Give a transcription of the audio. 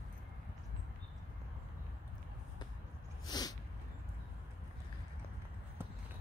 (no speech)